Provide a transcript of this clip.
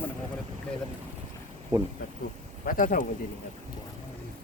มันหัวก็ได้ได้แล้ว พุ่น มาเจ้าเท่ากันทีนี้ครับ